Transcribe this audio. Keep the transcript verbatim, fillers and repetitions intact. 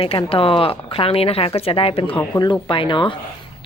ในการต่อครั้งนี้นะคะ ก็จะได้เป็นของคุณลูกไปเนาะ